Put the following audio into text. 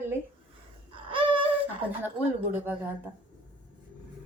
आपण ह्याला उलगडू बघा आता.